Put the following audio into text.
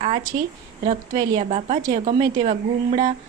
આ છે રક્તવેલિયા બાપા, જે ગમે તેવા ગુમડા.